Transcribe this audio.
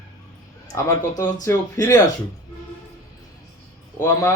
আমার কথা হচ্ছে ও ফিরে আসুক। ও আমার।